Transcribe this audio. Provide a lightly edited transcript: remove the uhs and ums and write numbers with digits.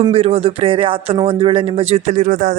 ತುಂಬಿರುವುದು ಪ್ರಿಯರೇ. ಆತನು ಒಂದು ವೇಳೆ ನಿಮ್ಮ ಜೀವಿತದಲ್ಲಿ ಇರುವುದಾದರೆ.